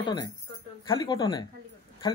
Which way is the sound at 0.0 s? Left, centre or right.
Centre.